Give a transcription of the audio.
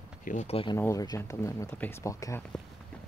He looked like an older gentleman with a baseball cap.